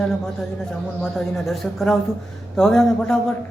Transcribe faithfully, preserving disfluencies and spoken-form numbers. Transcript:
માતાજીના, ચામુંડ માતાજીના દર્શન કરાવશું. તો હવે અમે ફટાફટ.